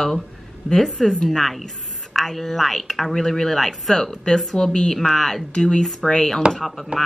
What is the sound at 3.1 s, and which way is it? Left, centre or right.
Speech, centre.